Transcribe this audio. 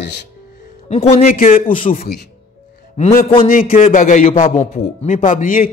M konnen ke ou soufri. Mwen konnen ke bagay yo pa bon pou ou, men pa bliye.